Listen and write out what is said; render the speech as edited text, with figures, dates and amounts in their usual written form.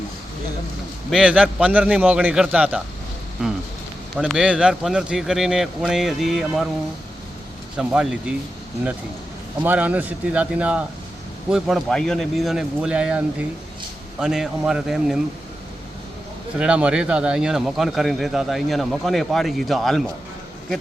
2015ની મોગણી કરતા હતા, પણ 2015થી કરીને કોણે હજી અમારું સંભાળ લીધી નથી. અમારા અનુસૂચિત જાતિના કોઈ પણ ભાઈઓને બીજોને બોલ્યા નથી અને અમારે તો એમને એમ શ્રેડામાં રહેતા હતા, અહીંયાના મકાન કરીને રહેતા હતા, અહીંયાના મકાને પાડી દીધા હાલમાં. કે.